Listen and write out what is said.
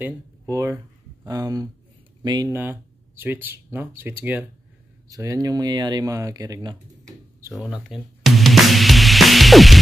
For main na switch, no? Switch gear. So yan yung mangyayari mga kirig, no? So on natin.